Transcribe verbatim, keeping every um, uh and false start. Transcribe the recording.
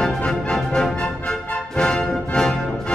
(no speech)